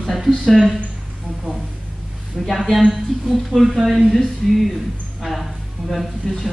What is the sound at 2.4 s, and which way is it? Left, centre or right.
A woman's voice, centre.